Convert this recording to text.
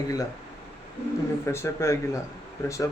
ಆಗಿಲ್ಲ, ಇನ್ನು ಫ್ರೆಶ್ ಅಪ್ಪೇ ಆಗಿಲ್ಲ. Fresh up.